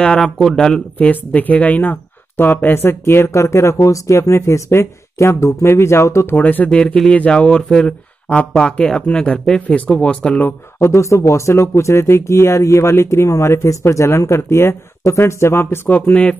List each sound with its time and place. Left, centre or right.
0.2 s speech: centre
0.9 s speech: left
3.3 s speech: left
6.2 s speech: left
10.8 s speech: left
15.9 s speech: left